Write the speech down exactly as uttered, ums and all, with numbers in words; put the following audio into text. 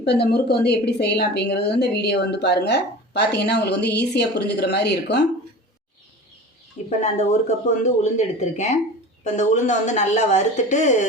இப்போ இந்த முறுக்கை வந்து எப்படி செய்யலாம் அப்படிங்கிறது வந்து வீடியோ வந்து பாருங்கள். பார்த்தீங்கன்னா உங்களுக்கு வந்து ஈஸியாக புரிஞ்சுக்கிற மாதிரி இருக்கும். இப்போ நான் அந்த ஒரு கப்பு வந்து உளுந்து எடுத்திருக்கேன். இப்போ இந்த உளுந்தை வந்து நல்லா வறுத்துட்டு.